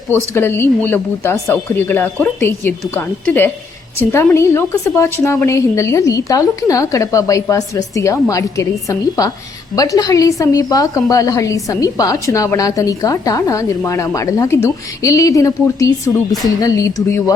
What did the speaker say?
ಪೋಸ್ಟ್ಗಳಲ್ಲಿ ಮೂಲಭೂತ ಸೌಕರ್ಯಗಳ ಕೊರತೆ ಎದ್ದು ಕಾಣುತ್ತಿದೆ. ಚಿಂತಾಮಣಿ ಲೋಕಸಭಾ ಚುನಾವಣೆ ಹಿನ್ನೆಲೆಯಲ್ಲಿ ತಾಲೂಕಿನ ಕಡಪ ಬೈಪಾಸ್ ರಸ್ತೆಯ ಮಾಡಿಕೆರೆ ಸಮೀಪ, ಬಟ್ಲಹಳ್ಳಿ ಸಮೀಪ, ಕಂಬಾಲಹಳ್ಳಿ ಸಮೀಪ ಚುನಾವಣಾ ತನಿಖಾ ಠಾಣಾ ನಿರ್ಮಾಣ ಮಾಡಲಾಗಿದ್ದು, ಇಲ್ಲಿ ದಿನಪೂರ್ತಿ ಸುಡು ಬಿಸಿಲಿನಲ್ಲಿ ದುಡಿಯುವ